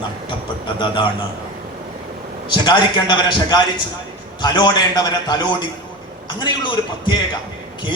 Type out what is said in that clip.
നഷ്ടപ്പെട്ടത് അതാണ്. ശകാരിക്കേണ്ടവരെ ശകാരിച്ച്, തലോടേണ്ടവരെ തലോടി, അങ്ങനെയുള്ള ഒരു പ്രത്യേക.